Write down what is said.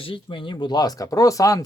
Скажіть мені, будь ласка, про санкції.